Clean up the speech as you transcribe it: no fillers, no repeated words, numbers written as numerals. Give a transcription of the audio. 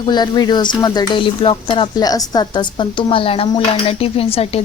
Regular व्हिडिओजमध्ये daily blog तर आपले असतातच, पण तुम्हाला ना मुलांना टिफिनसाठी.